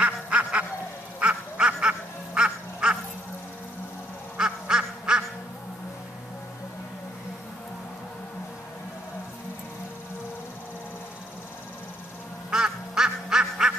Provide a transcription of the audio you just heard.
(no speech)